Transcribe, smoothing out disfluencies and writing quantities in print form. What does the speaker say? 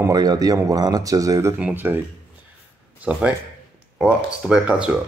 رياضية مبرهنة التزايدات المنتهية. صافي، وتطبيقاتها.